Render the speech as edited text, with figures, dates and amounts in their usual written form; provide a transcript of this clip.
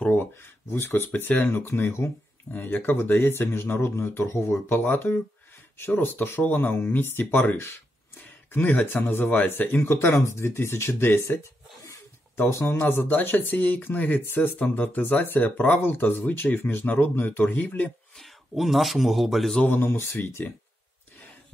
Про вузькоспеціальну книгу, яка видається Міжнародною торговою палатою, що розташована у місті Париж. Книга ця називається «Інкотермс 2010». Та основна задача цієї книги – це стандартизація правил та звичаїв міжнародної торгівлі у нашому глобалізованому світі.